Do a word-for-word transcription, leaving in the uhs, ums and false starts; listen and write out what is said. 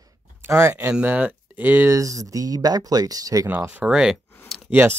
Alright, and that is the backplate taken off. Hooray. Yes.